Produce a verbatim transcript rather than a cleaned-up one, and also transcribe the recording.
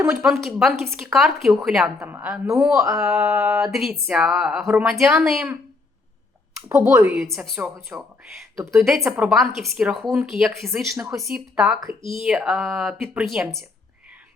Банки, банківські картки ухилянтам. Ну, дивіться, громадяни побоюються всього цього. Тобто йдеться про банківські рахунки як фізичних осіб, так і підприємців.